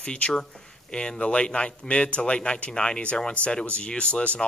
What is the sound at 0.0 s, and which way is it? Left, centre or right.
Speech, left.